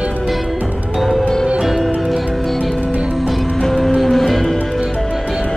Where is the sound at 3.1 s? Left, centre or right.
Centre.